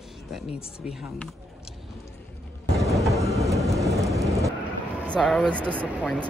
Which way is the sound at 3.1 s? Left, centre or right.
Centre.